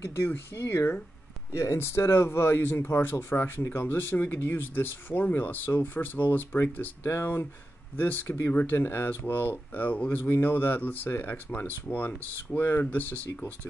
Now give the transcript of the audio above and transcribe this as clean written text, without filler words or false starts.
We could do here, yeah, instead of using partial fraction decomposition, we could use this formula. So first of all, let's break this down. This could be written as, well, because we know that, let's say x minus 1 squared, this just equals to